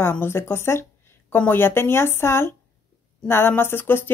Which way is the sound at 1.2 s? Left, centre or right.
Left.